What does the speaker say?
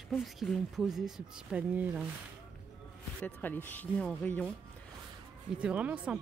Je sais pas où est-ce qu'ils l'ont posé, ce petit panier là. Peut-être aller chiner en rayon. Il était vraiment sympa.